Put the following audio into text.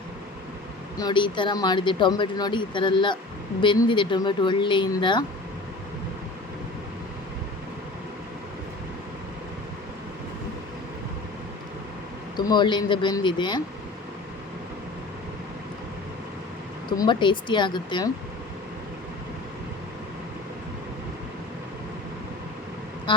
ನೋಡಿ, ಈ ಥರ ಮಾಡಿದೆ. ಟೊಮೆಟೊ ನೋಡಿ, ಈ ಥರ ಎಲ್ಲ ಬೆಂದಿದೆ ಟೊಮೆಟೊ ಒಳ್ಳೆಯಿಂದ. ತುಂಬ ಒಳ್ಳೆಯಿಂದ ಬೆಂದಿದೆ, ತುಂಬ ಟೇಸ್ಟಿ ಆಗುತ್ತೆ.